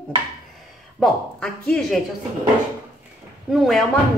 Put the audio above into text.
Bom, aqui, gente, é o seguinte. Não é uma